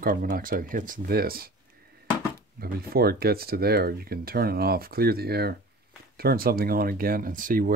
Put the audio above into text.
Carbon monoxide hits this. But before it gets to there, you can turn it off, clear the air, turn something on again, and see where.